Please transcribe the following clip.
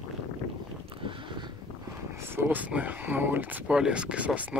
Сосны на улице Полесской, сосна.